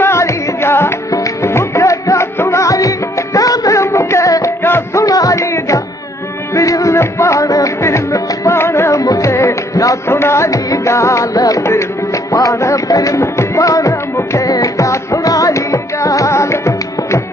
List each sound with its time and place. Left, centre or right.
0.0 s music: left
5.0 s music: left
9.0 s music: left